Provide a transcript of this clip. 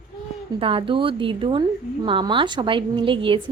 দাদু, দিদুন, মামা সবাই মিলে গিয়েছিলাম।